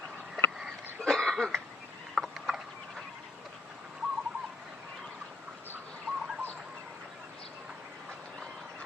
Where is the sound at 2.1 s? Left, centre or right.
Centre.